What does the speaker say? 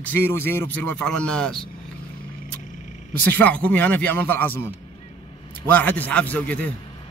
سيروا سيروا بسيروا ما يفعلوا الناس. مستشفى حكومي هنا في أمانة العاصمة، واحد إسعاف زوجته.